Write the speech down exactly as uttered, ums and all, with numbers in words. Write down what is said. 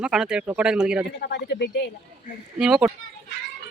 ಕಾಣುತ್ತೆ ಕ್ರೊಕೊಡೈಲ್ ಮಲಗಿರೋದು. ಪಾಪ, ಅದಕ್ಕೆ ಬೆಡ್ಡೇ ಇಲ್ಲ. ನೀವು.